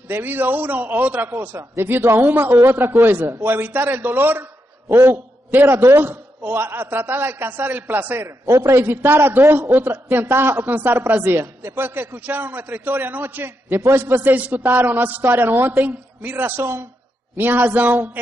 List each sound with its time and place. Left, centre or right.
0.1 s a woman's voice: right
1.3 s a man's voice: right
8.5 s a man's voice: right
14.3 s a woman's voice: right